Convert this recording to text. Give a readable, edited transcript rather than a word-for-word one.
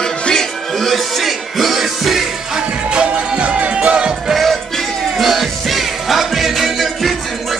Bitch, hood shit, hood shit. I can't fuck with nothing but a bad bitch. Hood shit. I been in the kitchen with.